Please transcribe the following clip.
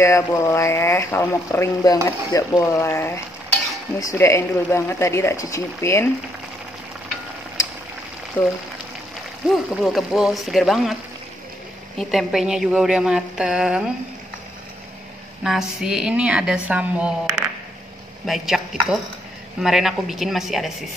Boleh, kalau mau kering banget juga boleh. Ini sudah endul banget tadi tak cicipin. Tuh, kebul-kebul, seger banget. Ini tempenya juga udah mateng. Nasi ini ada sambal bajak gitu. Kemarin aku bikin masih ada sisa.